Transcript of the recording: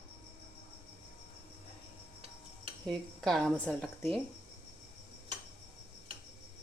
हे काळा मसाला टाकते.